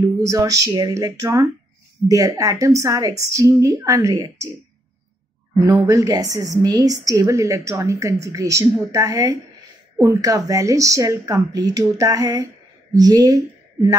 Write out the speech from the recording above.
Lose or share electron. Their atoms are extremely unreactive. Noble gases में stable electronic configuration होता है, उनका valence shell complete होता है, ये।